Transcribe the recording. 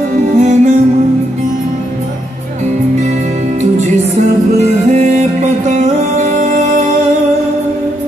है ना माँ, तुझे सब है पता।